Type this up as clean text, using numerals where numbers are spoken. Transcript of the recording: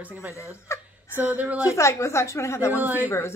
If I did. So they were like, She's like, it was actually when I had that one fever. It was